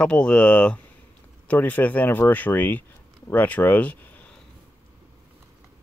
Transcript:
Couple of the 35th anniversary retros.